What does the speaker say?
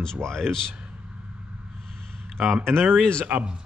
Wise. And there is a